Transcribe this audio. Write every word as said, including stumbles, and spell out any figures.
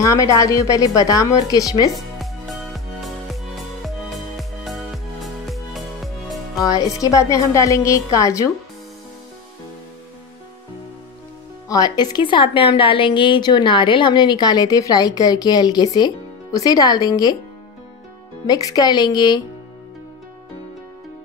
यहाँ मैं डाल रही हूँ पहले बादाम और किशमिश, और इसके बाद में हम डालेंगे काजू, और इसके साथ में हम डालेंगे जो नारियल हमने निकाले थे फ्राई करके हल्के से, उसे डाल देंगे। मिक्स कर लेंगे।